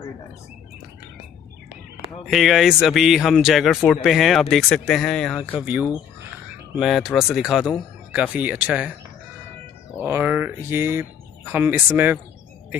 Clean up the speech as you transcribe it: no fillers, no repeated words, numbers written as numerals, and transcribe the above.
Hey guys, अभी हम Jaigarh fort पे हैं। आप देख सकते हैं यहाँ का व्यू, मैं थोड़ा सा दिखा दूँ, काफ़ी अच्छा है। और ये हम इसमें एक